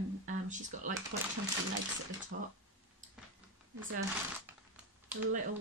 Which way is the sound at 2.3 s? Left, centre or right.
Right.